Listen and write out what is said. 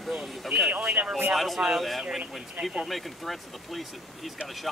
Okay. The only number we have on Well, I don't know that. file is When people are making threats to the police that he's got a shot.